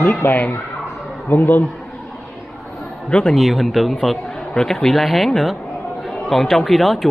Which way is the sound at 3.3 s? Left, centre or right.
Centre.